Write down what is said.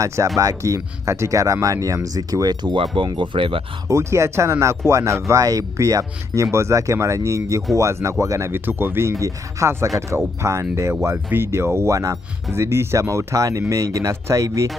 Baki katika ramani ya mziki wetu wa Bongo Flava. Ukiachana na kuwa na vibe, pia nyimbo zake mara nyingi huwa zinakuwaga na vituko vingi, hasa katika upande wa video huwa anazidisha mautani mengi na staili.